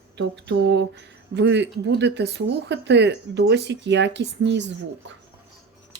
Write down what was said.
Тобто ви будете слухати досить якісний звук.